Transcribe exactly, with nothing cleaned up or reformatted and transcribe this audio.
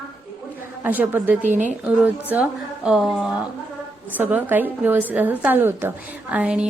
अशा पद्धतीने रोजचं सगळं काही व्यवस्थित असं चालू होतं. आणि.